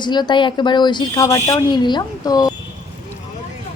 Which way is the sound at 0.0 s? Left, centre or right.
Centre.